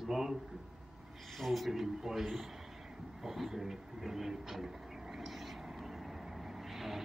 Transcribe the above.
Long opening poem of the late poet.